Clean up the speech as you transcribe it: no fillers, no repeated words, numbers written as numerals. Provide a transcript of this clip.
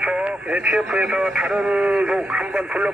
TF에서 다른 북 한번 불러.